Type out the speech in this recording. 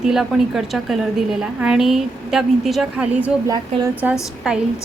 तिला पण इकडच्या कलर दिलेला आहे आणि त्या भिंतीच्या खाली जो ब्लॅक कलरचा स्टाईल.